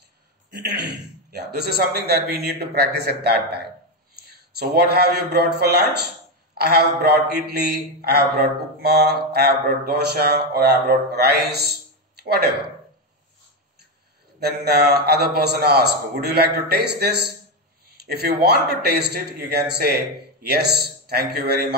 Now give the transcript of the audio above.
Yeah, this is something that we need to practice at that time. So what have you brought for lunch? I have brought idli, I have brought upma, I have brought dosha, or I have brought rice, whatever. Then other person asks, would you like to taste this? If you want to taste it, you can say, yes, thank you very much.